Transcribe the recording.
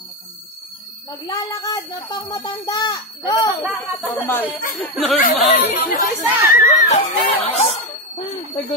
Maglalakad ng pangmatanda. Go! Normal. Normal.